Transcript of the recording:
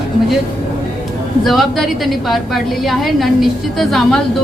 म्हणजे जबाबदारी त्यांनी पार पाडलेली आहे आणि निश्चितच आम्हाला.